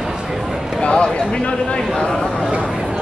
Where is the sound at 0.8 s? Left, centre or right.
Left.